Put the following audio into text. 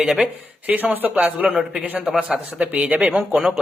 যাবে, সেই সমস্ত ক্লাসগুলোর নোটিফিকেশন তোমরা সাথে সাথে পেয়ে যাবে এবং কোনো